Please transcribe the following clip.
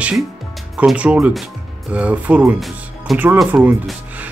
ماشي، controller for Windows، controller for Windows.